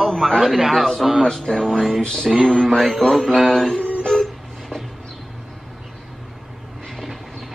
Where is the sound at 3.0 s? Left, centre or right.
Left.